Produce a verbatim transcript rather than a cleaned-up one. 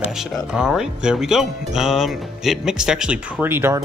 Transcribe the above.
Mash it up. All right, there we go. Um, it mixed actually pretty darn